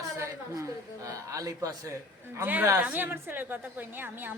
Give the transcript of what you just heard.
আলিফ আছে, আমরা আমি আমার ছেলের কথা কইনি, আমি।